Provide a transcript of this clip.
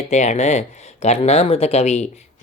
ാണ് കർണാമൃത കവി.